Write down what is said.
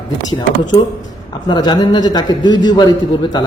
দিচ্ছি না। অথচ আপনারা জানেন না যে তাকে দুইবার ইতিপূর্বে তালাক।